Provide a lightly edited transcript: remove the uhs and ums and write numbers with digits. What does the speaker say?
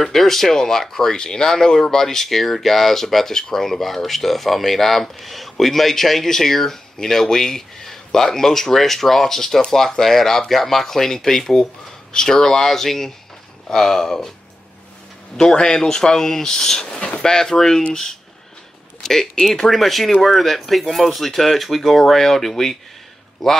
They're selling like crazy. And I know everybody's scared, guys, about this coronavirus stuff. I mean, we've made changes here. You know, we, like most restaurants and stuff like that, I've got my cleaning people sterilizing door handles, phones, bathrooms, pretty much anywhere that people mostly touch. We go around and we